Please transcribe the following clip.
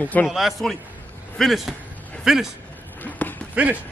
Come on, last 20. Finish. Finish. Finish.